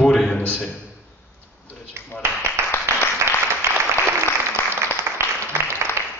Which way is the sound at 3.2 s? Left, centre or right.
Right.